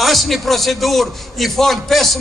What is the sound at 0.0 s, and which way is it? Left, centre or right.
A man's voice, centre.